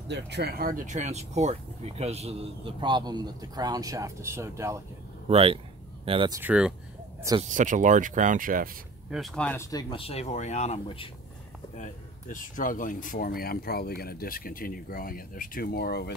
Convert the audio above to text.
They're hard to transport because of the problem that the crown shaft is so delicate. Right. Yeah, that's true. It's such a large crown shaft. Here's Clinostigma savoryanum, which is struggling for me. I'm probably going to discontinue growing it. There's two more over